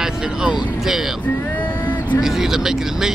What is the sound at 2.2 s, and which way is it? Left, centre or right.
Speech, centre.